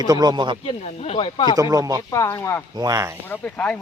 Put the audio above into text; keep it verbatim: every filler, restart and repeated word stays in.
ขี้ต้มลมบ่ครับ กินอันก้อยป้า ขี้ต้มลมบ่ ป้าว่า ว้าย เราไปขาย